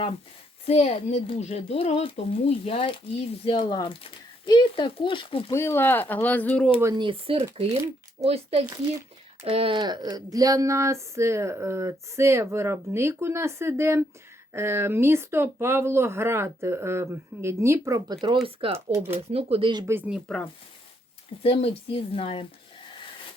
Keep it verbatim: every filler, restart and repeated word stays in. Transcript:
Це не дуже дорого, тому я і взяла. І також купила глазуровані сирки, ось такі. Е, Для нас е, це виробник у нас іде. Е, Місто Павлоград, е, Дніпропетровська область. Ну, куди ж без Дніпра. Це ми всі знаємо.